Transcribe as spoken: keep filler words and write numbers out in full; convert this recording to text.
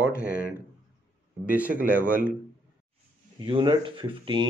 Shorthand Basic Level Unit fifteen.